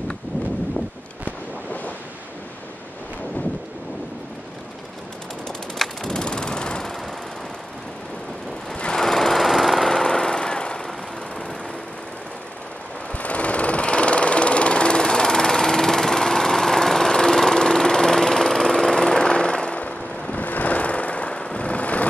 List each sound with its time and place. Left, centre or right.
5.8 s rain: centre
6.1 s a sound: centre
8.9 s vehicle: centre
9.8 s vehicle: centre
13.1 s vehicle: left
19.8 s vehicle: left